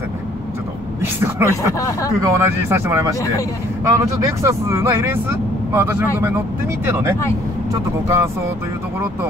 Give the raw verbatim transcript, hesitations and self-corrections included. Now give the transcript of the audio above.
んね。ちょっといいところ空間同じさせてもらいまして、あのちょっとレクサスのエルエス、まあ、私の車に乗ってみてのね、はい、ちょっとご感想というところと。